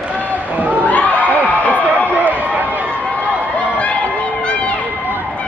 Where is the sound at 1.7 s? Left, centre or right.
Left.